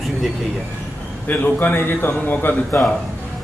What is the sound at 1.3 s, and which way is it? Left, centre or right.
A man's voice, left.